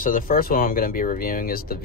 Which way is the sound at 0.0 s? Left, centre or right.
Left.